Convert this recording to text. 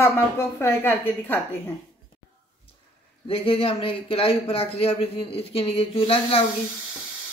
हम आपको फ्राई करके दिखाते हैं। देखिए जी, हमने कढ़ाई ऊपर रख लिया, अब इसके नीचे चूल्हा जलाऊंगी।